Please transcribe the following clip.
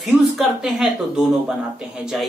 Fuse करते हैं तो दोनों बनाते हैं।